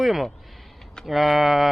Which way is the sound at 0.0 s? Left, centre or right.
Centre.